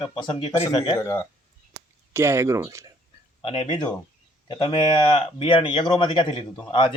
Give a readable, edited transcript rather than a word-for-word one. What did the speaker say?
પસંદગી કરી શકે. ક્યાં એગ્રો? અને બીજું કે તમે બિયારણ એગ્રોમાંથી ક્યાંથી લીધું હતું આ?